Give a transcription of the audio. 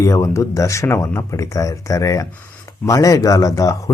ಒಂದು ದರ್ಶನವನ್ನು ಪಡಿತಾ ಇರ್ತಾರೆ. ಮಳೆಗಾಲದ.